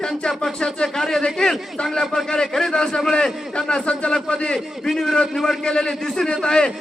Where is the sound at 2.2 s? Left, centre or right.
Left.